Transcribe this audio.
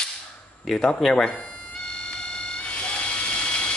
Điều tốc nha các bạn.